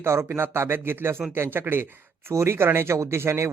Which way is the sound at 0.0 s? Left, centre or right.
Right.